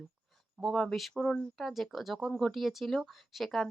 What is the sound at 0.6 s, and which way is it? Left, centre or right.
Speech, centre.